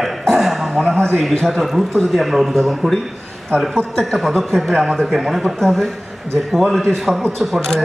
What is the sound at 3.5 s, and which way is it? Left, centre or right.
Speech, right.